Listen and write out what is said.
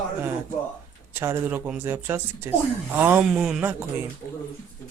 Evet. Çare Drogba'mızı yapacağız. Sikeceğiz. Amına koyayım.